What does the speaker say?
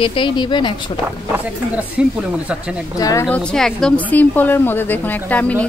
এটাই নেবেন 100 টাকা। একদম যারা সিম্পলের মধ্যে চাচ্ছেন, একদম যারা হচ্ছে একদম সিম্পলের মধ্যে দেখুন একটা আমি।